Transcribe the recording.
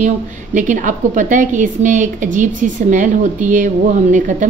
लेकिन आपको पता है कि इसमें एक अजीब सी स्मेल होती है, वो हमने ख़त्म।